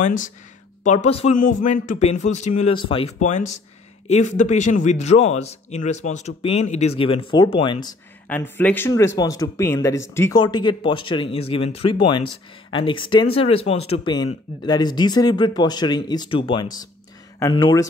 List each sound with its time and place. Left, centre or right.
0.0 s a man's voice: left
8.3 s a man's voice: centre